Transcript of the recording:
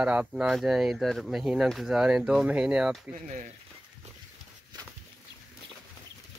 आप ना जाएं, इधर महीना गुजारें, 2 महीने आप।